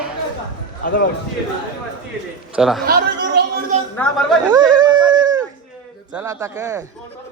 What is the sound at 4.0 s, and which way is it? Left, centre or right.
Speech, centre.